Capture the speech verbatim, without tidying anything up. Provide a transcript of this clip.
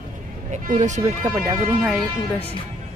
उड़े से बैठ के पढ़ा करूँ मैं, उड़े से।